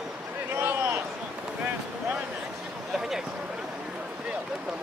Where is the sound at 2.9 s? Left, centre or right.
Centre.